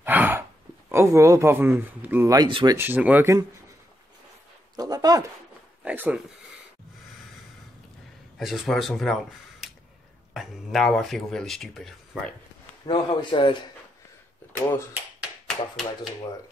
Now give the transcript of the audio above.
Overall, apart from light switch isn't working, not that bad. Excellent. I just worked something out, and now I feel really stupid. Right. You know how we said the bathroom light doesn't work?